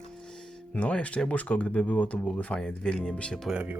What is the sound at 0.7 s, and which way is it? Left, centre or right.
Speech, left.